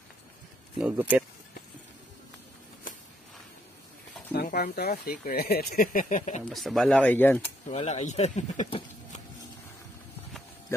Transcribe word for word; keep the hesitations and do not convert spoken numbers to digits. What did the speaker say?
Nugupit. Ang farm to? Secret. Basta bala kayo dyan. Wala kayo dyan.